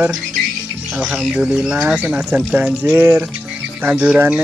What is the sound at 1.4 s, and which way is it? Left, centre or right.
Speech, centre.